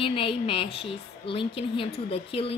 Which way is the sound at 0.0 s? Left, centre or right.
Left.